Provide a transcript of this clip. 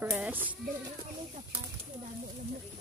Rest.